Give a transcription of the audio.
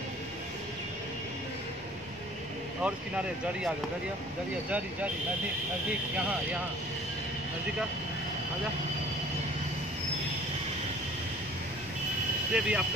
और किनारे जरी आ गया, जरिया जरिया जरी जरी नजदीक नजदीक, यहाँ यहाँ नजदीक आजा। इससे भी आपका।